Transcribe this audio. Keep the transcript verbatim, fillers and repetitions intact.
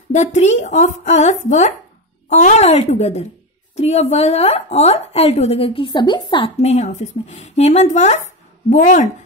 The three of us were all all together. Three of us are all all together, कि सभी साथ में है office में। Hemant was born.